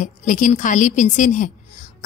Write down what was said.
लेकिन खाली पिंसिन है।